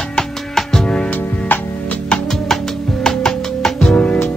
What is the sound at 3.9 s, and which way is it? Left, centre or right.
Music, left.